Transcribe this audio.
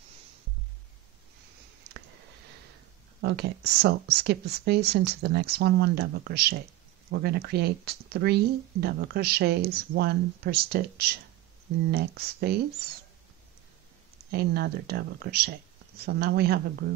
Okay, so skip a space into the next one, one double crochet. We're going to create 3 double crochets, 1 per stitch. Next space, another double crochet. So now we have a group.